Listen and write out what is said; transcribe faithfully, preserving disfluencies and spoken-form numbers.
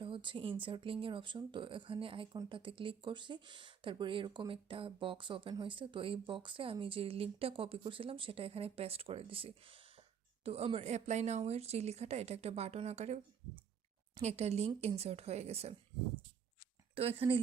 হচ্ছে ইনসার্ট লিঙ্কের অপশন। তো এখানে আইকনটাতে ক্লিক করছি, তারপর এরকম একটা বক্স ওপেন হয়েছে। তো এই বক্সে আমি যে লিঙ্কটা কপি করছিলাম সেটা এখানে পেস্ট করে দিছি। তো আমার অ্যাপ্লাই নাওয়ের যে লেখাটা, এটা একটা বাটন আকারে একটা লিঙ্ক ইনসার্ট হয়ে গেছে। তো এখানে।